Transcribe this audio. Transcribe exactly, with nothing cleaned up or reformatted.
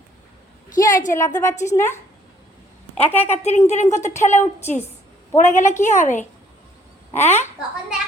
কি হয়েছে, লাফতে পারছিস না? একা একা তিরিং তিরিং করতে ঠেলে উঠছিস, পড়ে গেলে কি হবে? হ্যাঁ। তখন।